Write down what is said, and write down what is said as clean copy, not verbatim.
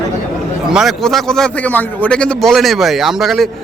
মানে কোথা কোথা থেকে মাংস ওটা কিন্তু বলে নেই ভাই, আমরা খালি।